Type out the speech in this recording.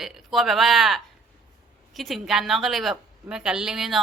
กลัวแบบว่า คิดถึงกันเนาะก็เลยแบบไม่กันเล็กน้อยๆ